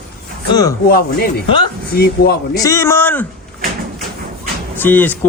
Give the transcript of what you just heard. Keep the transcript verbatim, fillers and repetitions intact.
เออ กลัวผมนี่นี่ ฮะ สี่กลัวผมนี่ สี่หมื่นสี่